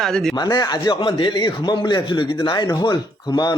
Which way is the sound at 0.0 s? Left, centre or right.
Centre.